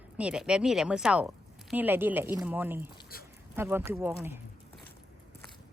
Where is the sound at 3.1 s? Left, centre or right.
Left.